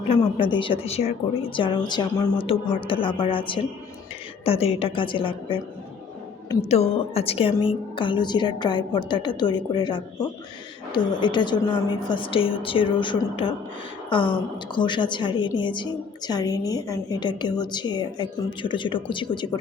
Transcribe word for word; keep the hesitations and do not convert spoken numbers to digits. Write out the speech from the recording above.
ভাবলাম আপনাদের সাথে শেয়ার করি, যারা হচ্ছে আমার মতো ভর্তা লাভার আছেন তাদের এটা কাজে লাগবে। তো আজকে আমি কালো জিরা ড্রাই ভর্তাটা তৈরি করে রাখবো। তো এটার জন্য আমি ফার্স্টেই হচ্ছে রসুনটা খোসা ছাড়িয়ে নিয়েছি, ছাড়িয়ে নিয়ে অ্যান্ড এটাকে হচ্ছে একদম ছোটো ছোটো কুচি কুচি করে।